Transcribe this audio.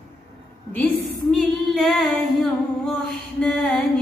بسم الله الرحمن.